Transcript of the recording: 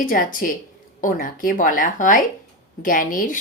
আছে, ওনাকে বলা হয় জ্ঞানের।